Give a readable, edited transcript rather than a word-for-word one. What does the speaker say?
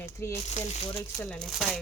3XL, 4XL અને 5.